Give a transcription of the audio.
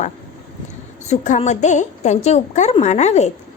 सुखामध्ये त्यांचे उपकार मानावेत.